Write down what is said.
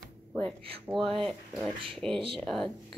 Which is a